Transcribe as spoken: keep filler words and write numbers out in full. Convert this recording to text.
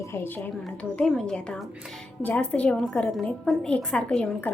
खायची आहे म्हणत होते. म्हणजे आता जास्त जेवण करत नाहीत, पण एकसारखं जेवण कर.